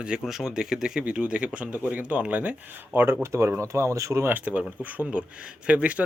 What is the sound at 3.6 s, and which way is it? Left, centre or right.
Speech, right.